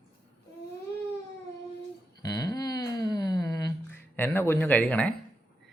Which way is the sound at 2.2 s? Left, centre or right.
Centre.